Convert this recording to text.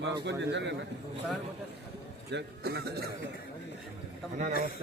కొంచెం జరగండి. అన్న నమస్తే.